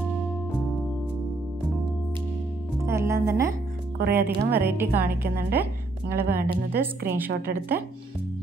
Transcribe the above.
എല്ലാം തന്നെ കുറേയധികം വെറൈറ്റി കാണിക്കുന്നുണ്ട്. നിങ്ങൾ വേണ്ടുന്നത് സ്ക്രീൻഷോട്ട് എടുത്ത്.